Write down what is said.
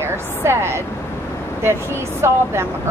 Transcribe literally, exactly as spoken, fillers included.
Said that he saw them.